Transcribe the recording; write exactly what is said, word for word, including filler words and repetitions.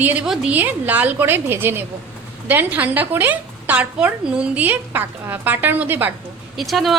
দিয়ে দেবো, দিয়ে লাল করে ভেজে নেব। দেন ঠান্ডা করে তারপর নুন দিয়ে পাটার মধ্যে বাটবো। ইচ্ছা।